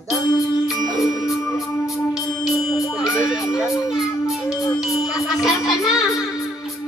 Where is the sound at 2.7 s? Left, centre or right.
Centre.